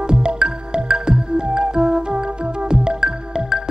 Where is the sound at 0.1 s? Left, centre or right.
Right.